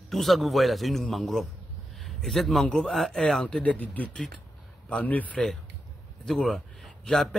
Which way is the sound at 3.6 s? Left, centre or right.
Left.